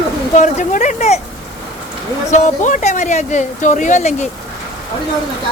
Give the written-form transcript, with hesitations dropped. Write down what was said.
കുറച്ചും കൂടെ ഉണ്ട്. സോപ്പ് പോട്ടെ മര്യാദക്ക്, ചൊറിയോ അല്ലെങ്കിൽ.